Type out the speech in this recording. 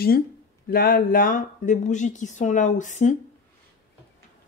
Là, là, les bougies qui sont là aussi.